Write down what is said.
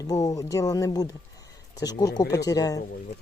Бо діла не буде. Це ж курку потеряє.